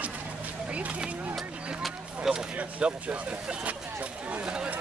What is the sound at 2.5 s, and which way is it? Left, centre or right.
Speech, right.